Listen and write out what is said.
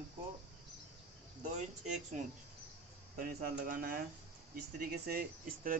हमको 2 इंच 1 सूत पर निशान लगाना है। इस तरीके से इस तरह।